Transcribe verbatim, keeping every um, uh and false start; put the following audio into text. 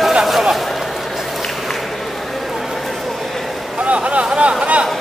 안 들어가. 하나, 하나, 하나, 하나.